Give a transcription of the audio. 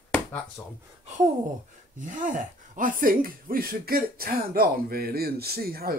That's on. Oh, yeah. I think we should get it turned on, really, and see how it